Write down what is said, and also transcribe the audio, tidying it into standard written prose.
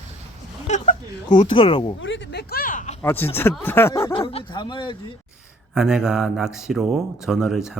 그거 어떡하려고? 우리 내 거야. 아, 진짜. 저기 담아야지. 아내가 낚시로 전어를 잡.